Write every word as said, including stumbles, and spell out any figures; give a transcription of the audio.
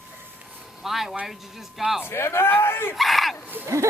Why? Why would you just go? Timmy!